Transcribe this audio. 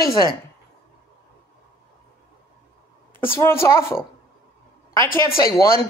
Anything. This world's awful. I can't say one